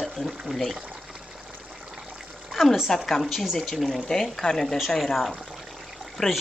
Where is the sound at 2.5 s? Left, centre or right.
Centre.